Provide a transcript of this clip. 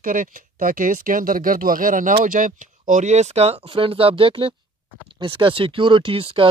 करें ताकि इसके अंदर गर्द वगैरह ना हो जाए। और ये इसका फ्रेंड्स आप देख लें, इसका सिक्योरिटी, इसका।